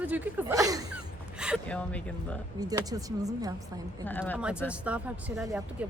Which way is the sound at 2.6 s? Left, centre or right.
Centre.